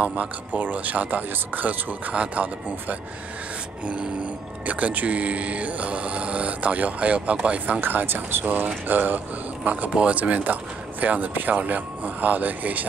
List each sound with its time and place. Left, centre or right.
0.0 s speech: right
7.8 s speech: right
8.5 s speech: right